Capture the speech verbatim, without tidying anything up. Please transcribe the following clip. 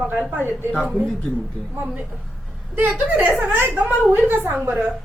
बघायला पाहिजे ते. मम्मी टाकून दे की मग ते. मम्मी देतो की रे सगळं एकदम, मला होईल का सांग बरं?